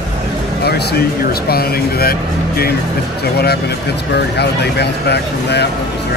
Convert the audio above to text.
Obviously, you're responding to that game, to what happened at Pittsburgh. How did they bounce back from that? What was their